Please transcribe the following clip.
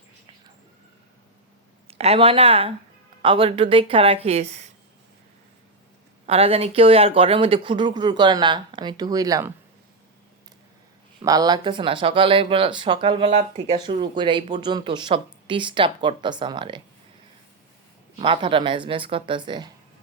I ময়না, আবার একটু দেখা রাখিস, আর জানি কেউ আর ঘরের মধ্যে খুটুর খুটুর করে না। আমি একটু হইলাম, ভাল লাগতেছে না। সকালবেলা থেকে শুরু করে এই পর্যন্ত সব ডিস্টার্ব করতেছে আমারে, মাথাটা ম্যাজ ম্যাজ করতেছে।